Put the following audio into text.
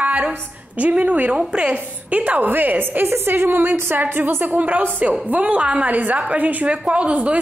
Caros diminuíram o preço. E talvez esse seja o momento certo de você comprar o seu. Vamos lá analisar pra gente ver qual dos dois.